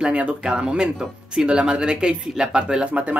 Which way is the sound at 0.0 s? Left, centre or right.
Right.